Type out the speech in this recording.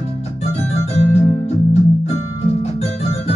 (no speech)